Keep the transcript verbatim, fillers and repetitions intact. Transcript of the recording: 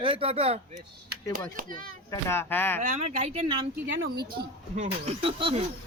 এই tata. Tata. হ্যাঁ। আমার গাড়িটার নাম কি জানো? মিঠি।